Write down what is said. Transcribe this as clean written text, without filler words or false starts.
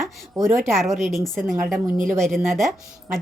ഓരോ taro readings നിങ്ങളുടെ മുന്നിൽ വരുന്നത്.